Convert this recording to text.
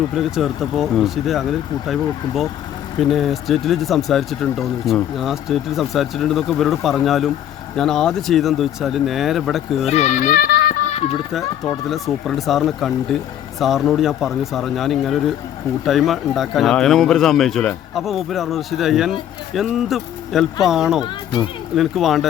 ഗ്രൂപ്പിലൊക്കെ ചേർത്തപ്പോൾ റഷീദ് അങ്ങനെ ഒരു കൂട്ടായ്മ വെക്കുമ്പോൾ പിന്നെ സ്റ്റേറ്റിൽ ഇജ്ജ് സംസാരിച്ചിട്ടുണ്ടോ എന്ന് ചോദിച്ചു. ഞാൻ സ്റ്റേറ്റിൽ സംസാരിച്ചിട്ടുണ്ടെന്നൊക്കെ ഇവരോട് പറഞ്ഞാലും ഞാൻ ആദ്യം ചെയ്തെന്താ വെച്ചാൽ നേരെ ഇവിടെ കയറി വന്ന് ഇവിടുത്തെ തോട്ടത്തിലെ സൂപ്രണ്ട് സാറിനെ കണ്ട് സാറിനോട് ഞാൻ പറഞ്ഞു, സാറേ ഞാൻ ഇങ്ങനെ ഒരു കൂട്ടായ്മ ഉണ്ടാക്കാൻ അങ്ങനെ മൂപ്പര് സമ്മതിച്ചു അല്ലേ? അപ്പോൾ മൂപ്പര് പറഞ്ഞു, റഷീദ് എന്ത് ഹെൽപ്പാണോ നിനക്ക് വേണ്ട.